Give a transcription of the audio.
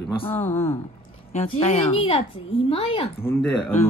ます。うんうん。やったやん。 12月今やん。ほんで、